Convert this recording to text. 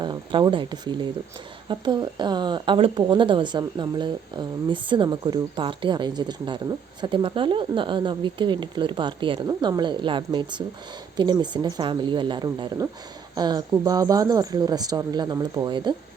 പ്രൗഡായിട്ട് feel ചെയ്തു. അപ്പോൾ അവൾ പോകുന്ന ദിവസം നമ്മൾ മിസ്സ് നമുക്കൊരു പാർട്ടി അറേഞ്ച് ചെയ്തിട്ടുണ്ടായിരുന്നു. സത്യം പറഞ്ഞാൽ നവ്യയ്ക്ക് വേണ്ടിയിട്ടുള്ളൊരു പാർട്ടിയായിരുന്നു. നമ്മൾ ലാബ് മേറ്റ്സും പിന്നെ മിസ്സിന്റെ ഫാമിലിയും എല്ലാവരും ഉണ്ടായിരുന്നു. കുബാബ എന്ന് പറഞ്ഞിട്ടുള്ള റെസ്റ്റോറൻറ്റിലാണ് നമ്മൾ പോയത്.